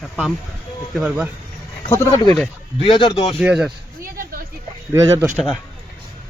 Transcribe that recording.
Pump দেখতে পারবা। কত টাকা ঢুকে এটা? 2010। 2000, 2010 টাকা।